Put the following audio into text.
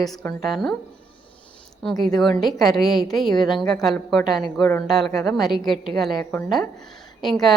చేసుకుంటాను. ఇంక ఇదిగోండి కర్రీ అయితే ఈ విధంగా కలుపుకోవటానికి కూడా ఉండాలి కదా, మరీ గట్టిగా లేకుండా. ఇంకా.